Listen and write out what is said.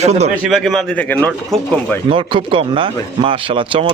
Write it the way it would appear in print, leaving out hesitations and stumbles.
সুন্দর। বেশিরভাগই মাদি থাকে, নট খুব কম ভাই। নর খুব কম না? মাশাআল্লাহ, চমৎকার।